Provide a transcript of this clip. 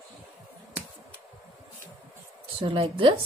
So like this.